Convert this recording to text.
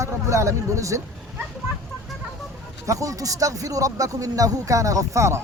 রব্বুল আলামিন বলেছেন, ফাকুলতু আস্তাগফিরু রাব্বাকুম ইন্নাহু কানা গফফারা।